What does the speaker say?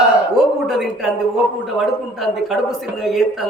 ఓ పూట తింటాంది, ఓ పూట పడుకుంటాంది, కడుపు చిన్నగా చేస్తాంది.